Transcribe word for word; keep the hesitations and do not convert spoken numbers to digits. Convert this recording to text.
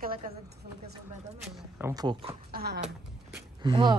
Aquela casa que tu falou que é assombrada não, né? É um pouco. Ah. Ó.